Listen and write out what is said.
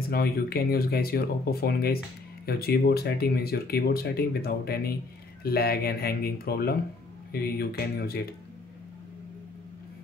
Now you can use guys your Oppo phone guys, your Gboard setting means your keyboard setting without any lag and hanging problem. You can use it.